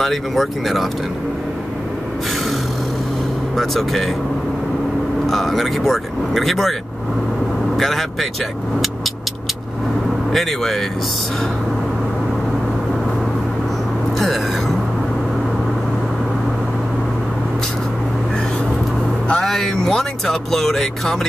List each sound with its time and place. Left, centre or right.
0.0 s speech: centre
3.5 s speech: centre
5.2 s speech: centre
7.7 s speech: centre
10.3 s speech: centre
14.1 s a sound: centre
19.4 s speech: centre